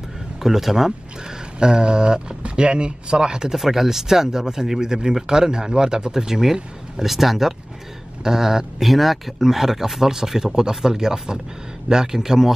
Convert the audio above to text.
كله تمام. يعني صراحة تفرق عن ال standard، مثلا إذا بنقارنها عن وارد عبد اللطيف جميل ال standard، هناك المحرك أفضل، صرفيه وقود أفضل، الجير أفضل، لكن.